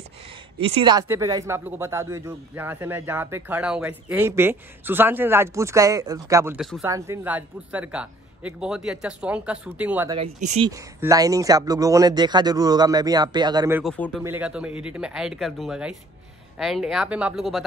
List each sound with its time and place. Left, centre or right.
0.6 s speech: centre
13.9 s speech: centre